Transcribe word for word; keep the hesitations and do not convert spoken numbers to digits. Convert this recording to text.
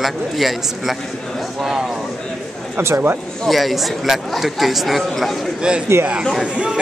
Black, here is black. Wow. I'm sorry, what? Here is black. Tokyo is not black. Yeah.